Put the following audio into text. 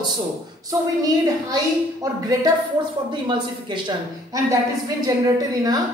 Also. So we need high or greater force for the emulsification, and that is being generated in a